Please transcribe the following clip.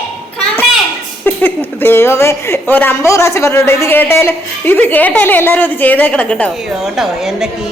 Comment. ദൈവമേ, ഒരു 50 പ്രാവശ്യം പറഞ്ഞിട്ടുണ്ട്. ഇത് കേട്ടേലും എല്ലാവരും അത് ചെയ്തേക്കണം കേട്ടോ. കേട്ടോ, എന്റെ.